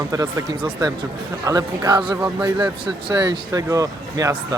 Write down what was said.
Teraz takim zastępczym, ale pokażę wam najlepszą część tego miasta.